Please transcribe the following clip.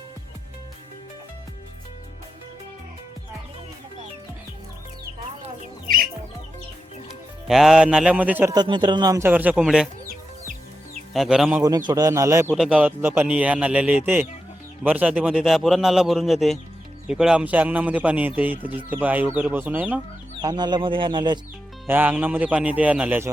ह्या नाल्यामध्ये चरतात मित्रांनो आमच्या घरच्या कोंबड्या. ह्या घरामागून एक छोटा नाला आहे, पुऱ्या गावातलं पाणी ह्या नाल्याला येते. बरसातीमध्ये त्या पुरा नाला भरून जाते. इकडे आमच्या अंगणामध्ये पाणी येते. इथे जिथे आई वगैरे बसून आहे ना, ह्या नाल्यामध्ये, ह्या अंगणामध्ये पाणी येते या नाल्याच्या.